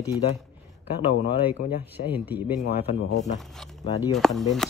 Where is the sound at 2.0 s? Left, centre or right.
Centre.